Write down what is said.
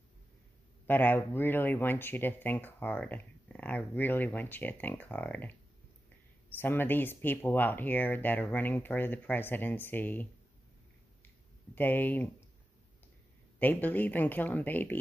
But I really want you to think hard. I really want you to think hard. Some of these people out here that are running for the presidency, they believe in killing babies.